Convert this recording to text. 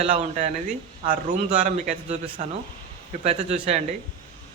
ఎలా ఉంటాయి అనేది ఆ రూమ్ ద్వారా మీకైతే చూపిస్తాను. ఇప్పుడైతే చూసేయండి.